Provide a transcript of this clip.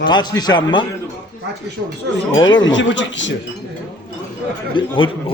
Kaç kişi ama? Kaç kişi olursa Olur mu? 2,5 kişi.